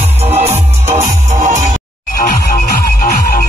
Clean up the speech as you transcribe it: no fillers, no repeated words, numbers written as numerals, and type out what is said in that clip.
(no speech)